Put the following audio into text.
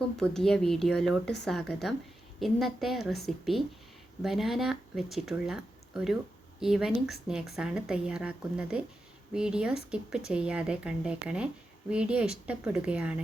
പുതിയ വീഡിയോയിലോട്ട് സ്വാഗതം. ഇന്നത്തെ റെസിപ്പി ബനാന വെച്ചിട്ടുള്ള ഒരു ഈവനിങ് സ്നാക്സാണ് തയ്യാറാക്കുന്നത്. വീഡിയോ സ്കിപ്പ് ചെയ്യാതെ കണ്ടേക്കണേ. വീഡിയോ ഇഷ്ടപ്പെടുകയാണെങ്കിൽ.